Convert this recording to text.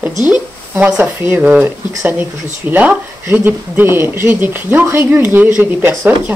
dit, moi ça fait X années que je suis là, j'ai des clients réguliers, j'ai des personnes qui